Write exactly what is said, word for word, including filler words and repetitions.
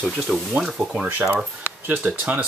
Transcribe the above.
So just a wonderful corner shower, just a ton of